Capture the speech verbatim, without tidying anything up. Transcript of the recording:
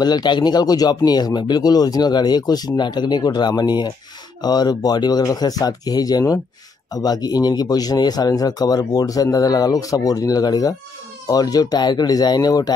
मतलब टेक्निकल कोई जॉब नहीं है इसमें, बिल्कुल ओरिजिनल गाड़ी है, कुछ नाटक नहीं, कोई ड्रामा नहीं है। और बॉडी वगैरह तो खैर साथ की है जेन्युइन। और बाकी इंजन की पोजीशन ये silencer cover board से अंदाज़ा लगा लो, सब ओरिजिनल गाड़ी का। और जो टायर का डिज़ाइन है वो टायर।